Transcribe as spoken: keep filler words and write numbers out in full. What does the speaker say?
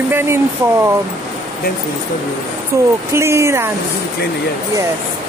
Remaining for Them to install the to clean and do the cleaning, yes. Yes.